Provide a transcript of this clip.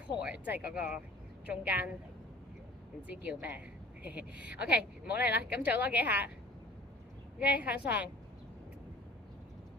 Core，即係嗰個中間唔知叫咩。OK，唔好理啦，咁做多幾下。OK，向上。